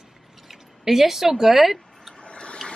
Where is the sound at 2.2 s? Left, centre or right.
Left.